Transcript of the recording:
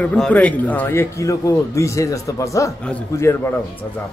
1 किलोको 200 जस्तो पर्छ, कुरियरबाट हुन्छ।